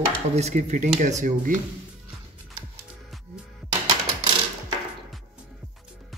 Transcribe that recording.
अब इसकी फिटिंग कैसे होगी?